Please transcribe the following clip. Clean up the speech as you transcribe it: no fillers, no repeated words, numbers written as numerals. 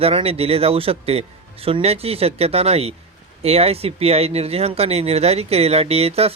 दराने दिले जाऊ शकते. शून्याची शक्यता नाही. AICPI निर्देशांकाने निर्धारित केलेला डीएचा.